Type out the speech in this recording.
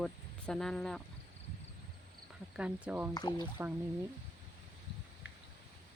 สนั่นแล้ว ผักก้านจองจะอยู่ฝั่งนี้